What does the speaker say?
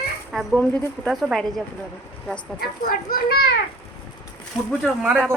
আর bomb যদি ফুটাসো বাইরে যা ফুটাবে রাস্তাতে। ফুটবো মারে।